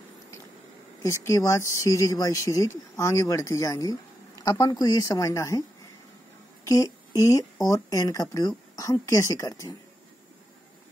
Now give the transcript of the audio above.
इसके बाद series by series आगे बढ़ते जाएंगे। अपन को ये समझना है कि ए और एन का प्रयोग हम कैसे करते हैं।